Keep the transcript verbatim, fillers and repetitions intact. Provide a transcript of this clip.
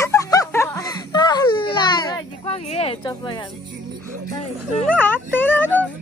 来，你快给叫这个。那对了。